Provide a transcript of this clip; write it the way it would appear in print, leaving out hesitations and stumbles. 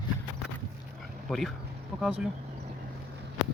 Поріг показую.